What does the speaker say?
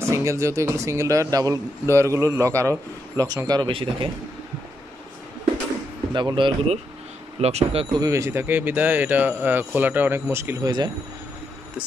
Single যেহেতু এগুলো single drawer, double ডয়ারগুলোর lock সংখ্যা আরও বেশি থাকে। ডাবল ডয়ারগুলোর লক সংখ্যা খুবই বেশি থাকে বিধায় এটা খোলাটা অনেক মুশকিল হয়ে যায়। তো।